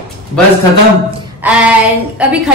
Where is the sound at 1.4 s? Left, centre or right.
Centre.